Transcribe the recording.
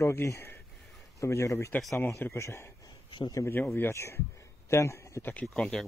Drogi to będziemy robić tak samo, tylko że sznurkiem będziemy owijać ten i taki kąt jakby.